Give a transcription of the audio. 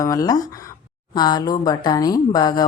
వల్ల ఆలు బఠానీ బాగా.